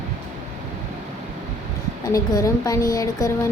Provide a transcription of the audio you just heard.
અને ગરમ પાણી એડ કરવાનું.